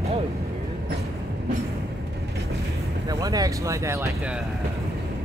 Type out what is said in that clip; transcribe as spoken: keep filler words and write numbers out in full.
That was weird. That one actually had that like uh.